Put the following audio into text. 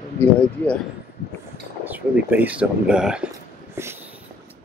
And the idea is really based on the